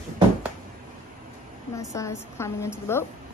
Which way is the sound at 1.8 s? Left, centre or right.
Centre.